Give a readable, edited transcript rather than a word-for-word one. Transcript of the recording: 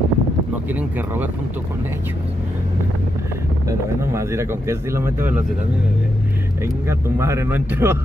No quieren que robe junto con ellos. Pero ve nomás, mira con qué estilo mete velocidad mi bebé. Venga tu madre, no entró.